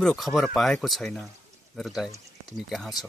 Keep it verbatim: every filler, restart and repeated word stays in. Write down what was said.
खबर पाएको छैन, मेरो दाइ तिमी कहाँ छौ?